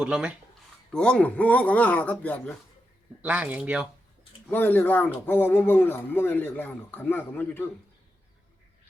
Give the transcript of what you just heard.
ตรเราไหม ตวงหัวก็มาหากับแปดไหม ล่างอย่างเดียว บ่แม่นเลขล่างดอกเพราะว่าบ่เบิ่งแล้วบ่แม่นเลขล่างดอกคันมาก็มันอยู่เทิง